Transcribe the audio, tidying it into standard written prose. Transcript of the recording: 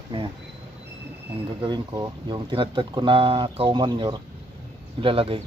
Ayan. Ang gagawin ko, yung tinadtad ko na cow manure, ilalagay.